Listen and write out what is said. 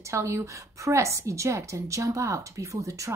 Tell you, press eject and jump out before the truck.